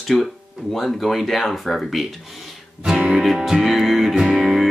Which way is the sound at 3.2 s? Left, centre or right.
Centre.